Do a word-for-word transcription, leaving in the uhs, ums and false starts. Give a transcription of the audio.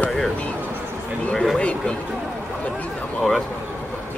Right here. Right here. Way, B. I'm a D. I'm a, Oh, that's.